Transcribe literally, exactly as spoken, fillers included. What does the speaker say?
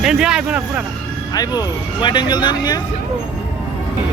N দিয়ে আইবো না পুরাটা। আইবো, ওয়াইড অ্যাঙ্গেল দেন নিয়ে।